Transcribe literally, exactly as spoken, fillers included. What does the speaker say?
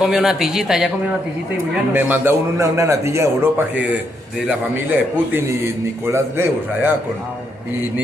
Comió natillita, ya comió natillita y buñuelos. Me mandó uno una, una natilla de Europa que de la familia de Putin y Nicolás Leos allá con ah, y.